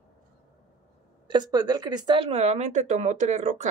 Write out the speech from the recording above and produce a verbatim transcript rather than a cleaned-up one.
Después del cristal nuevamente tomo tres rocales.